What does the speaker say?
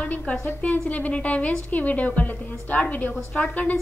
Earning कर सकते हैं। इसलिए बिना टाइम वेस्ट की वीडियो कर लेते हैं स्टार्ट। वीडियो को स्टार्ट करने।